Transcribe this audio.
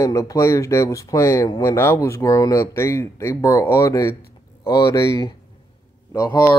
The players that was playing when I was growing up, they brought all the hard.